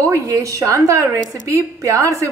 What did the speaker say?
तो ये शानदार रेसिपी प्यार से।